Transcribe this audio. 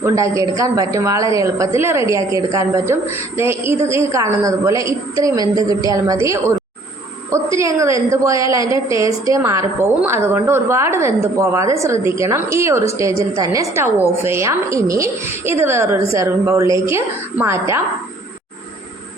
ഉണ്ടാക്കിയെടുക്കാൻ പറ്റും. വളരെ എളുപ്പത്തിൽ റെഡിയാക്കിയെടുക്കാൻ പറ്റും. ഇത് ഈ കാണുന്നത് പോലെ ഇത്രയും വെന്ത് കിട്ടിയാൽ മതി. ഒത്തിരി അങ്ങ് വെന്ത് പോയാൽ അതിന്റെ ടേസ്റ്റേ മാറിപ്പോവും. അതുകൊണ്ട് ഒരുപാട് വെന്ത് പോവാതെ ശ്രദ്ധിക്കണം. ഈ ഒരു സ്റ്റേജിൽ തന്നെ സ്റ്റൗ ഓഫ് ചെയ്യാം. ഇനി ഇത് വേറൊരു സെർവിങ് ബൗളിലേക്ക് മാറ്റാം.